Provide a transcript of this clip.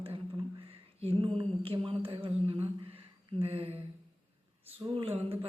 அனுப்பணும். இன்னொன்று முக்கியமான தகவல் என்னென்னா, இந்த ஷூவில் வந்து.